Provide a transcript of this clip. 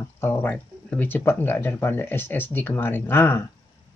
Kalau write lebih cepat nggak daripada SSD kemarin? Nah.